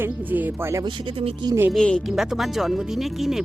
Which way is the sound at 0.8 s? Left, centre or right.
Right.